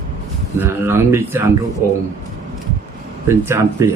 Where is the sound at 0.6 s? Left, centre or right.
Centre.